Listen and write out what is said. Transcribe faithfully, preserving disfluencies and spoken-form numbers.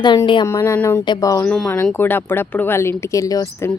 అండి, అమ్మ నాన్న ఉంటే బాగుండు, మనం కూడా అప్పుడప్పుడు వాళ్ళ ఇంటికి వెళ్ళి వస్తుంటే.